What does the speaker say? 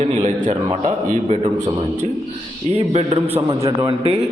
ఇలా ఇచ్చారనమాట. ఈ బెడ్రూమ్కి సంబంధించినటువంటి.